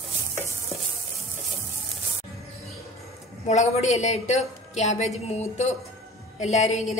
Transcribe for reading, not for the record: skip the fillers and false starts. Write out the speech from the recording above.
മുളക് പൊടിയെല്ലാം ഇട്ട് ക്യാബേജ് മൂത്തു. എല്ലാവരും ഇങ്ങനെ.